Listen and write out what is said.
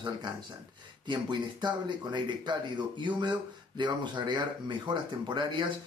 Alcanzan. Tiempo inestable, con aire cálido y húmedo, le vamos a agregar mejoras temporarias.